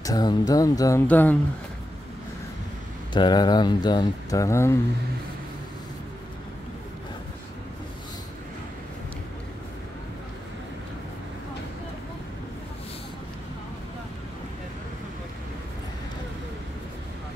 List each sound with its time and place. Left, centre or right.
0.0 s speech: centre
3.1 s speech: centre